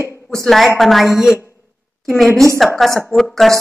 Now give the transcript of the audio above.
उस लायक बनाइए कि मैं भी सबका सपोर्ट कर।